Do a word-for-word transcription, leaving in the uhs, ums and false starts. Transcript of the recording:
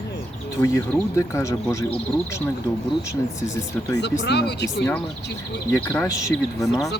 Твої груди, каже Божий обручник до обручниці зі святої пісні над піснями, є кращі від вина.